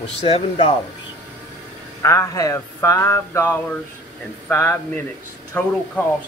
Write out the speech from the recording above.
Was $7. I have $5 and 5 minutes total cost.